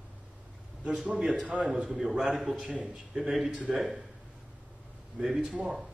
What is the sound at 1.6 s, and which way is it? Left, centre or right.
A man's voice, centre.